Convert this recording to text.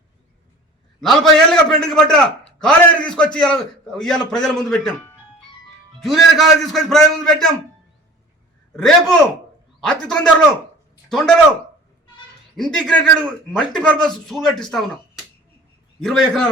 40 ఏళ్ళుగా పెండింగ్ పడ్డ కాలేజీని తీసుకొచ్చి ఇవాళ ప్రజల ముందు పెట్టాం. జూనియర్ కాలేజ్ తీసుకొచ్చి ప్రజల ముందు పెట్టాం. రేపు అతి తొందరలో తొండలో integrated multipurpose school కట్టిస్తా ఉన్నాం 20 ఎకరాలు.